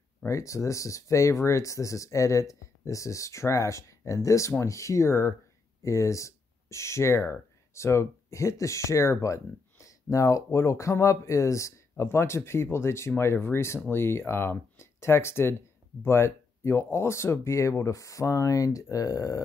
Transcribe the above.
Right? So this is favorites, this is edit, this is trash, and this one here is share. So hit the share button. Now, what will come up is a bunch of people that you might have recently texted, but you'll also be able to find,